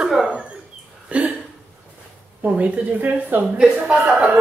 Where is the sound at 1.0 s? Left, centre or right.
Right.